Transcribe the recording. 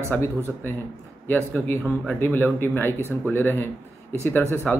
साबित हो सकते हैं। यस, क्योंकि हम ड्रीम 11 टीम में आई किशन को ले रहे हैं। इसी तरह से।